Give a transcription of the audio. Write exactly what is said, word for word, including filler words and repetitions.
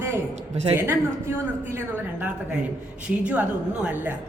പക്ഷേ- ജനം നിർത്തിയോ നിർത്തിയില്ല എന്നുള്ള രണ്ടാമത്തെ കാര്യം. ഷിജു അതൊന്നുമല്ല.